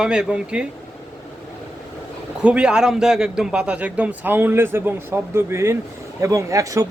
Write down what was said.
এবং কি খুবই আরামদায়ক একদম বাতাস, একদম সাউন্ডলেস এবং শব্দবিহীন এবং 100।